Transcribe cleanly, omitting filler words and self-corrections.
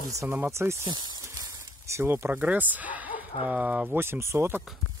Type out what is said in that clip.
Находится на Мацесте, село Прогресс, 8 соток.